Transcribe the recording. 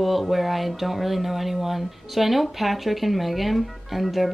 Where I don't really know anyone. So I know Patrick and Megan, and they're